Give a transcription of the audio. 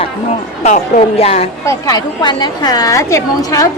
ตอกโรงยา เปิดขายทุกวันนะคะ7โมงเช้า